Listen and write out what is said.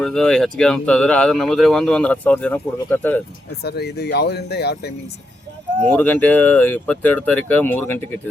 ಹೆಚ್ಚಿಗೆ ಅಂತಂದ್ರೆ ಆದ್ರೆ ನಮ್ಮದ್ರೆ ಒಂದು ಒಂದು 10,000 ಜನ ಕೊಡ್ಬೇಕಂತ. ಸರ್, ಇದು ಯಾವರಿಂದ ಯಾವ ಟೈಮಿಂಗ್ ಸರ್? 3 ಗಂಟೆ, 22 ತಾರೀಕು 3 ಗಂಟೆಗೆ ಐತಿ.